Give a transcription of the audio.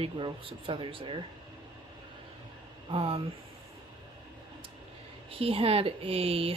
Regrow some feathers there. He had a